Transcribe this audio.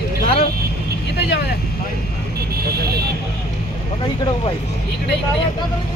नारळ इथे जेवण. बघा, इकडे उभा आहे. इकडे इकडे.